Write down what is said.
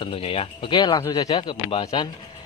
Tentunya ya. Oke, langsung saja ke pembahasan.